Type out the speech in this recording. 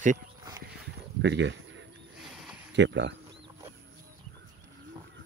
See? Pretty good. Tip.